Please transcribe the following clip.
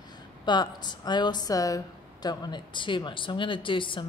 But I also don't want it too much, so I'm going to do some